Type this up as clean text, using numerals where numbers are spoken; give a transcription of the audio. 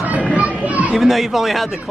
Even though you've only had the